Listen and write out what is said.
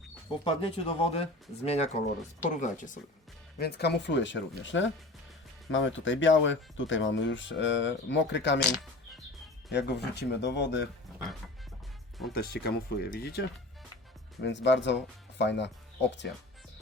Po wpadnięciu do wody zmienia kolor. Porównajcie sobie. Więc kamufluje się również, nie? Mamy tutaj biały, tutaj mamy już mokry kamień. Jak go wrzucimy do wody, on też się kamufluje, widzicie? Więc bardzo fajna opcja.